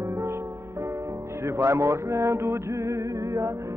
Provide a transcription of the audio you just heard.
Se vai morrendo o dia.